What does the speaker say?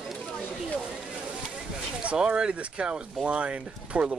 So already this cow is blind. Poor little.